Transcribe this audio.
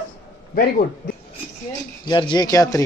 Very good. यार ये क्या तरीका।